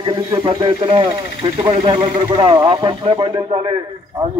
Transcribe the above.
నుంచి పెద్ద ఎత్తున పెట్టుబడిదారులందరూ కూడా ఆ పంటలే పండించాలి.